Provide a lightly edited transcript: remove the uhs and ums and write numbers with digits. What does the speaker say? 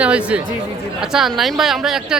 হয়েছে। জি জি জি। আচ্ছা নাইম ভাই, আমরা একটা